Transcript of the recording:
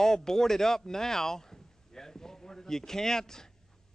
All boarded up now. You can't.